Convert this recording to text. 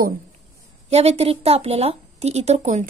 2. या व्यतिरिक्त आपल्याला ती इतर कोणत्या